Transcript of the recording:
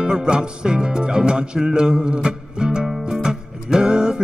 I'm sick. I want your love. Love.